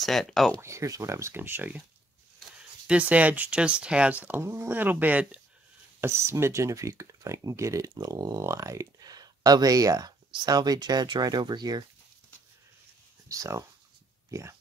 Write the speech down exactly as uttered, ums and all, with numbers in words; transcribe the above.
Set. Oh, here's what I was gonna show you. This edge just has a little bit, a smidgen, if you if I can get it in the light, of a uh, selvage edge right over here. So, yeah.